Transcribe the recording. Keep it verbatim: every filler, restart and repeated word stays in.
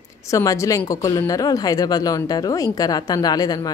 So మధ్యలో ఇంకొకళ్ళు ఉన్నారు, వాళ్ళు హైదరాబాద్లో ఉంటారు, ఇంకా రా తను రాలేదన్నమాట.